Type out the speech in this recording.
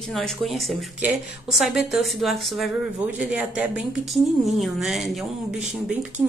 Que nós conhecemos, porque o Cybertuff do Ark Survival Evolved, ele é até bem pequenininho, né? Ele é um bichinho bem pequenininho.